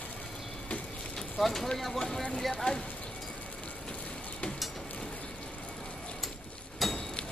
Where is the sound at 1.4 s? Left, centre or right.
Centre; by 2.8 s left.